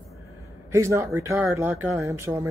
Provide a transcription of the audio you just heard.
He's not retired like I am, so I mean,